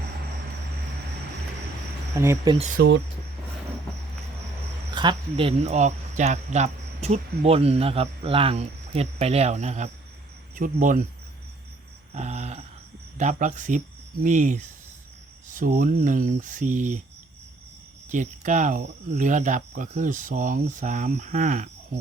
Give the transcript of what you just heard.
อันนี้เป็นสูตร คัดเด่นออกจากดับชุดบนนะครับ ล่างเฮ็ดไปแล้วนะครับ ชุดบน ดับหลักสิบมี 0 1 4 7 9เหลือดับก็คือ 2 3 5 6